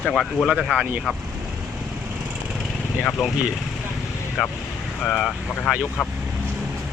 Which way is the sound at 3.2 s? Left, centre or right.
Centre.